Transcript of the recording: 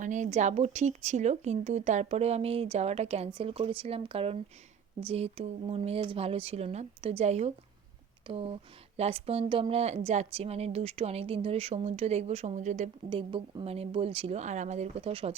মানে যাব ঠিক ছিল, কিন্তু তারপরেও আমি যাওয়াটা ক্যান্সেল করেছিলাম, কারণ যেহেতু মন মেজাজ ভালো ছিল না। তো যাই হোক, তো লাস্ট পর্যন্ত আমরা যাচ্ছি। মানে দুষ্টু অনেক দিন ধরে সমুদ্র দেখবো সমুদ্র দেখবো মানে বলছিল, আর আমাদের কোথাও।